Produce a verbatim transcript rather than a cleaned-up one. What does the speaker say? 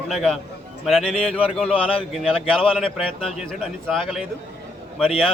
ఇట్లాగా మరి అన్ని నియోజకవర్గంలో అలా గెలవాలనే ప్రయత్నాలు చేసాడు, అన్ని సాగలేదు. మరి.